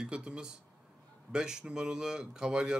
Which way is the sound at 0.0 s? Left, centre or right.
Centre.